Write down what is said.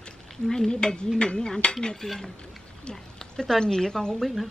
Ngày nay bà gì nữa mới ăn sinh nhật là. Cái tên gì con cũng biết nữa.